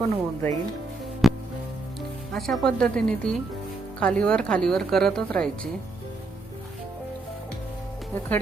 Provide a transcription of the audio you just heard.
पण होऊन जाईल. अशा पद्धतीने ती खालीवर खालीवर करतच राहायची. खडे.